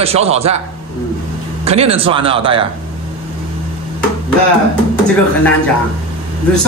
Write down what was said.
小炒菜，肯定能吃完的，大爷。那这个很难讲，你。